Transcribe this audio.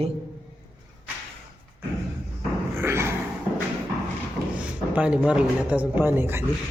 पाणी मारलेलं आता अजून पाणी आहे खाली.